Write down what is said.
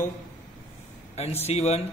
And C1.